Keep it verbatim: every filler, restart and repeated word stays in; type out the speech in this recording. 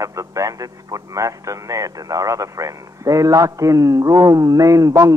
Have the bandits put Master Ned and our other friends? They locked in room main bungalow.